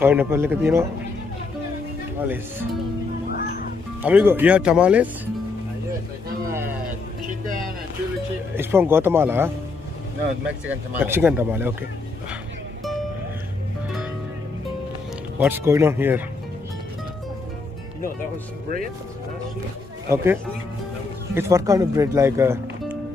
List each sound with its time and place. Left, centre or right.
0.0 s speech: centre
3.3 s music: left
4.0 s speech: centre
7.2 s vehicle: right
8.5 s speech: centre
15.3 s speech: centre
21.4 s speech: centre